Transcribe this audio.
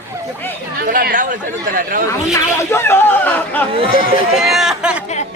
அவன் ஐயோ.